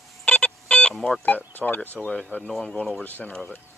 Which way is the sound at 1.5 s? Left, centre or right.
Left.